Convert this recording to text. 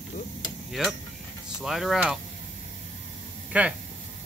Yep, slide her out. Okay.